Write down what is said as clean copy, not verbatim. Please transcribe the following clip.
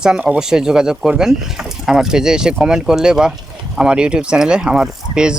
চান অবশ্যই যোগাযোগ করবেন। আমার পেজে এসে কমেন্ট করলে বা আমার ইউটিউব চ্যানেলে আমার পেজ।